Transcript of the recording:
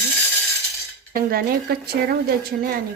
शेंगदाणे कच्चे राहू द्यायचे नाही आणि.